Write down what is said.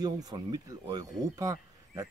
Von Mitteleuropa.